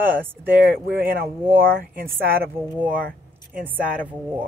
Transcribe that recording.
Us, we're in a war inside of a war inside of a war.